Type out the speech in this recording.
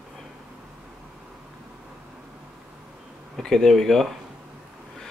Okay, there we go.